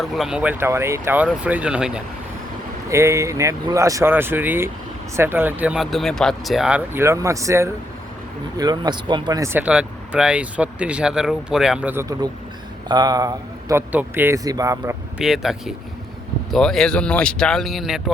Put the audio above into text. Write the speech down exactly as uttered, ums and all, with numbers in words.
টাওয়ারগুলো mobile tower, এই টাওয়ারের প্রয়োজন হয় না। এই নেটগুলা সরাসরি স্যাটেলাইটের মাধ্যমে পাচ্ছে। আর ইলন মাস্কের ইলন মাস্ক কোম্পানির স্যাটেলাইট প্রায় ছত্রিশ হাজারের উপরে আমরা যতটুকু তথ্য পেয়েছি বা আমরা পেয়ে থাকি। তো এজন্য স্টারলিংয়ের নেটওয়ার্ক।